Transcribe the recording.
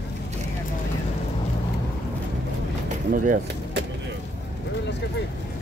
Buenos días.